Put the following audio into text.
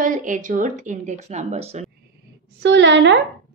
Edgeworth index number. So learner,